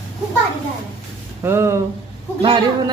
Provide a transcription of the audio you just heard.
खूप भारी झालं. हो, भारी होणार.